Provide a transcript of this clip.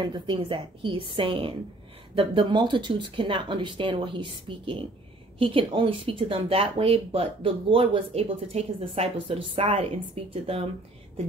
The things that he is saying. The multitudes cannot understand what he's speaking. He can only speak to them that way, but the Lord was able to take his disciples to the side and speak to them the